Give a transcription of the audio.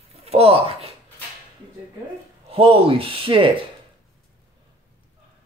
Fuck. You did good. Holy shit.